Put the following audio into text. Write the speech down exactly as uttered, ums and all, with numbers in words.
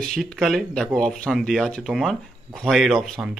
শীতকালে। দেখো অপশান দেওয়া আছে তোমার ঘয়ের অপশানটা।